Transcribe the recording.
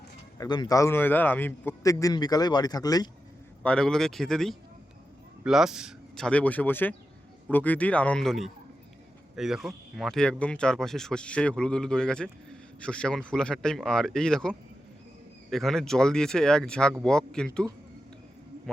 একদম দারুণ ওয়েদার। আমি প্রত্যেক দিন বিকালে বাড়ি থাকলেই পায়রাগুলোকে খেতে দিই, প্লাস ছাদে বসে বসে প্রকৃতির আনন্দ নিই। এই দেখো মাঠে একদম চারপাশে সর্ষে হলুদ হলুদ হয়ে গেছে, সর্ষে এখন ফুল আসার টাইম। আর এই দেখো এখানে জল দিয়েছে এক ঝাঁক বক কিন্তু।